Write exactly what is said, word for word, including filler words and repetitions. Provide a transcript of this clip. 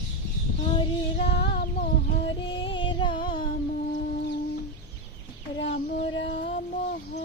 Hare Ram Hare Ram Ram Ram.